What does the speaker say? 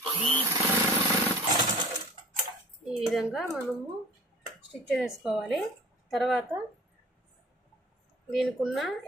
ఈ విధంగా మనము స్టిచ్ చేసుకోవాలి. తర్వాత దీనికి ఉన్న